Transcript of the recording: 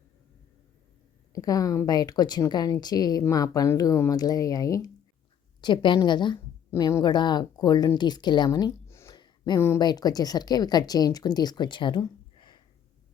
ఇంకా బయటకు వచ్చిన కాడ నుంచి మా పనులు మొదలయ్యాయి. చెప్పాను కదా మేము కూడా కోళ్ళను తీసుకెళ్ళామని. మేము బయటకు వచ్చేసరికి అవి కట్ చేయించుకుని తీసుకొచ్చారు.